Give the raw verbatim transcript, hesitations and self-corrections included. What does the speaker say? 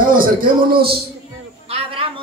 Acerquémonos.